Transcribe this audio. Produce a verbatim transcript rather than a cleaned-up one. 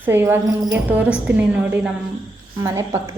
So ಇವಾಗ ನಿಮಗೆ ತೋರಿಸ್ತೀನಿ ನೋಡಿ, ನಮ್ಮ ಮನೆ ಪಕ್ಕದ.